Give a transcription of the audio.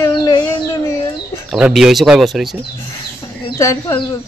নেই দুনিয়ার। আপনার বিয়ে হয়েছে কয় বছর হয়েছে? 4-5 বছর।